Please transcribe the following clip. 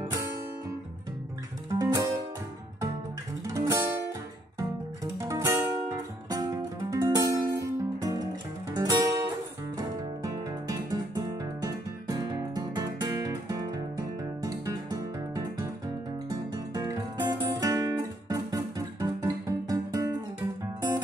(no speech)